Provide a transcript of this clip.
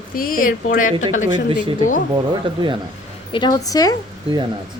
এরপরে একটা কালেকশন দেখবো। বড়, এটা 2 আনা। এটা হচ্ছে 2 আনা আছে।